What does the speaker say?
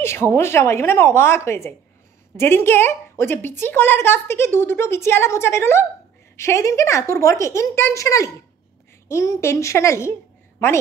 সমস্যা হয়, মানে আমি অবাক হয়ে যাই। যেদিনকে ওই যে বিচি কলার গাছ থেকে দুটো বিচিওয়ালা মোচা বেরোলো, সেই দিনকে না তোর বরকে ইন্টেনশনালি মানে।